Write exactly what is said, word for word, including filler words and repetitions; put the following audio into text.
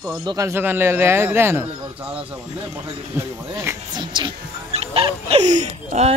दोकान सोकान लिएर देखायो कि देखाएन? घर टाढा छ भन्ने पठाइदियो पछाडि भने।